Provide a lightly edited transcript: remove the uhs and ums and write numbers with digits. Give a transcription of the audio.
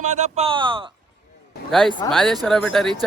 Madappa. Guys, Mahadeshwara Betta reach.